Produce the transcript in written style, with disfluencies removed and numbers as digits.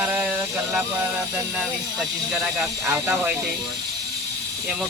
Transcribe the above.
મારા ગલ્લા પર દરના 20-25 ગ્રાહક આવતા હોય છે. એમાં.